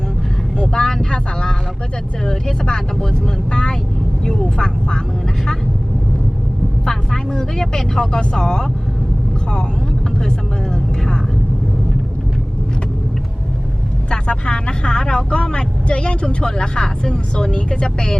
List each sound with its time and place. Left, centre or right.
0.5 s vehicle: left
0.8 s vehicle: centre
1.1 s speech: centre
6.8 s speech: centre
14.1 s speech: left